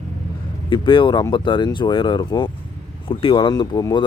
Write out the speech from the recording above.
இப்போயே ஒரு 56 இன்ச் உயரம் இருக்கும். குட்டி வளர்ந்து போகும்போது.